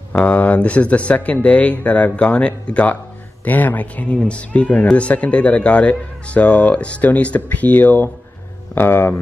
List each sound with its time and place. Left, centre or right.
0.1 s speech: left